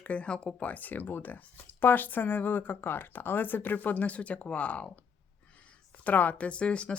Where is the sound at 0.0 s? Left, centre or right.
Left.